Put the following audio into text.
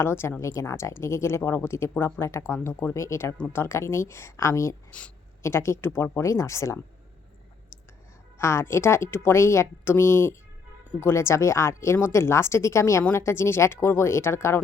ভালো যেন লেগে না যায়। লেগে গেলে পরবর্তীতে পুরা পুরো একটা গন্ধ করবে, এটার কোনো দরকারই নেই। আমি এটাকে একটু পরপরেই নাড়ছিলাম। আর এটা একটু পরেই একদমই গলে যাবে। আর এর মধ্যে লাস্টের দিকে আমি এমন একটা জিনিস অ্যাড করব, এটার কারণে।